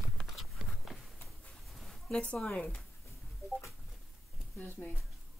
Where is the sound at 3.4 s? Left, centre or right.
Left.